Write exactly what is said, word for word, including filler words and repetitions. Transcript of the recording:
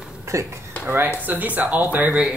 Click. Alright, so these are all very, very